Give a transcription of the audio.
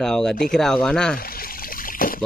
रहा होगा, दिख रहा होगा ना।